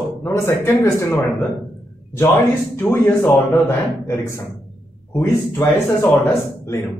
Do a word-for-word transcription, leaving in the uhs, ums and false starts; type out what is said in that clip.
നമ്മുടെ second question എന്ന് പറയുന്നത് Joel is two years older than Erickson, who is twice as old as Linu.